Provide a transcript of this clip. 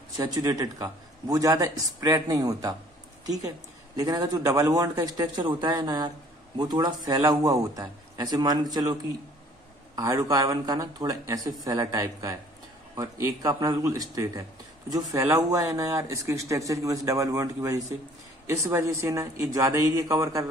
Saturated का, वो ज्यादा स्प्रेड नहीं होता, ठीक है। लेकिन अगर जो डबल बॉन्ड का स्ट्रक्चर होता है ना यार, वो थोड़ा फैला हुआ होता है। ऐसे मान के चलो कि हाइड्रोकार्बन का ना थोड़ा ऐसे फैला टाइप का है और एक का अपना बिल्कुल स्ट्रेट है। तो जो फैला हुआ है ना यार, इसके स्ट्रक्चर की वजह से, डबल बॉन्ड की वजह से, इस वजह से ना ये ज्यादा एरिया कवर कर।